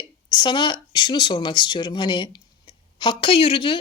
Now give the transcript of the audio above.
Sana şunu sormak istiyorum. Hani Hakka yürüdü.